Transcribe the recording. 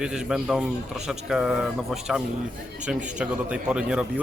Będą troszeczkę nowościami, czymś, czego do tej pory nie robiłem.